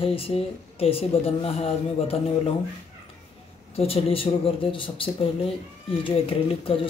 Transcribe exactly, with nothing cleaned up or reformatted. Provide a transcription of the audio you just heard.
है, इसे कैसे बदलना है आज मैं बताने वाला हूँ। तो चलिए शुरू करते हैं। तो सबसे पहले ये जो एक्रेलिक का जो।